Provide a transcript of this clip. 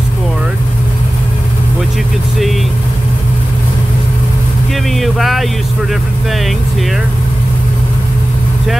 Board, which you can see giving you values for different things here.